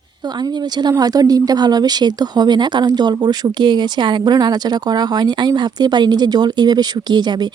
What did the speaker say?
তো আমি ভেবেছিলাম হয়তো ডিমটা ভালোভাবে সেদ্ধ হবে না, কারণ জল পুরো শুকিয়ে গেছে, আর একবারও নাড়াচাড়া করা হয়নি। আমি ভাবতেই পারিনি যে জল এইভাবে শুকিয়ে যাবে।